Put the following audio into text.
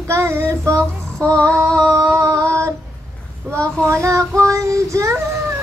كالفخار وخلق الجان.